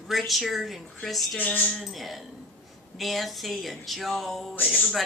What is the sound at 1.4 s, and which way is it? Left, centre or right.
Speech, left.